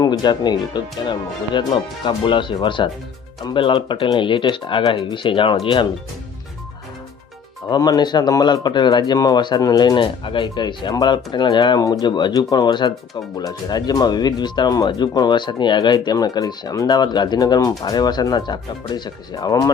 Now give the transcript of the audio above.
ગુજરાતની યુટ્યુબ ચેનલમાં ગુજરાતમાં ભૂક્કા બોલાવશે વરસાદ, અંબાલાલ પટેલની લેટેસ્ટ આગાહી વિશે જાણો. જી હા મિત્રો, હવામાન નિષ્ણાત અંબાલાલ પટેલે રાજ્યમાં વરસાદને લઈને આગાહી કરી છે. અંબાલાલ પટેલના જણાવ્યા મુજબ હજુ પણ વરસાદ ભૂક્કા બોલાવશે. રાજ્યમાં વિવિધ વિસ્તારોમાં હજુ પણ વરસાદની આગાહી તેમણે કરી છે. અમદાવાદ, ગાંધીનગરમાં ભારે વરસાદના ઝાપટા પડી શકે છે. હવામાન.